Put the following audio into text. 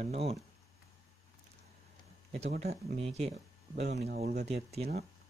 ඕනේ. එතකොට මේකේ බලමු නිකන් අවුල් ගතියක් තියෙනවා.